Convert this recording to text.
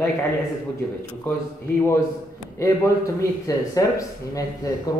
Like Ali Izetbegovic, because he was able to meet Serbs, he met Croats.